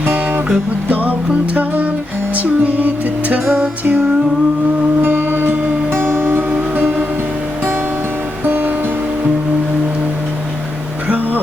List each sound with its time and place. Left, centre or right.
1.5 s music: right
5.0 s music: right
8.4 s music: right